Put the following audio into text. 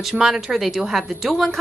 Monitor. They do have the dual